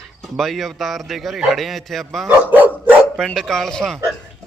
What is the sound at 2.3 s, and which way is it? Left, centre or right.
Dog, right.